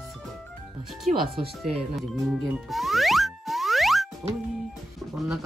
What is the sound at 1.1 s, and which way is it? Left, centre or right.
Speech, right.